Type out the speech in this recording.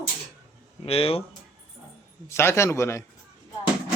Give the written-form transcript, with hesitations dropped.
એવું શાક એનું બનાવ્યું?